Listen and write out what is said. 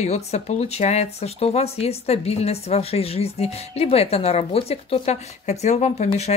Получается, что у вас есть стабильность в вашей жизни, либо это на работе кто-то хотел вам помешать.